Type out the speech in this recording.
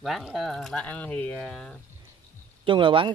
Bán ta ăn thì Chung là bán.